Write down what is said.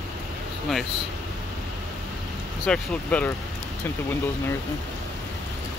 It's nice. This actually looks better. Tinted windows and everything.